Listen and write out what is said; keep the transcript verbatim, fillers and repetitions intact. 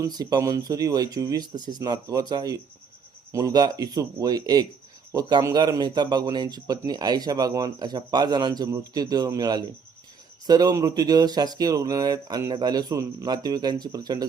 सिपा मंसुरी वय चोवीस तसेच नातवाचा मुलगा युसुफ वय एक व कामगार मेहताब बागवान यांची पत्नी आयशा बागवान अशा पाच जणांचे मृतदेह मिळाले. सर्व मृतदेह शासकीय रुग्णालयात आणण्यात आले असून नातेवाईकांची प्रचंड.